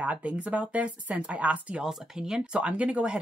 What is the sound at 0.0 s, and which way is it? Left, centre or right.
Speech, right.